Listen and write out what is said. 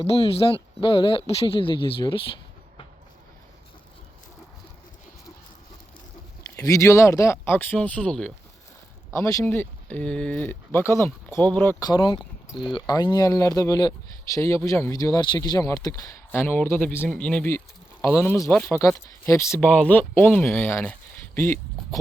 Bu yüzden böyle bu şekilde geziyoruz. Videolar da aksiyonsuz oluyor. Ama şimdi bakalım Kobra, Karong aynı yerlerde böyle şey yapacağım, videolar çekeceğim artık. Yani orada da bizim yine bir alanımız var fakat hepsi bağlı olmuyor yani. Bir